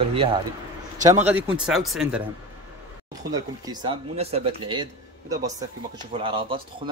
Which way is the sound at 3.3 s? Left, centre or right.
Centre.